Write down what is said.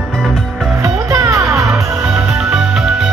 福到。